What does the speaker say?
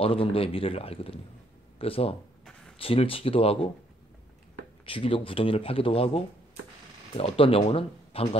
어느 정도의 미래를 알거든요. 그래서 진을 치기도 하고 죽이려고 구덩이를 파기도 하고 어떤 영혼은 방.